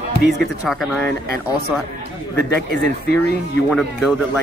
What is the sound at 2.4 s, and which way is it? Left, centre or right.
Speech, right.